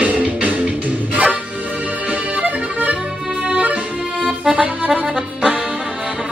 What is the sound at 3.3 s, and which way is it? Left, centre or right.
Accordion, right.